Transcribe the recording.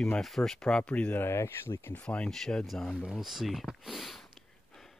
Be my first property that I actually can find sheds on, but we'll see.